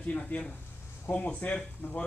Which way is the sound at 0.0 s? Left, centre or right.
Left.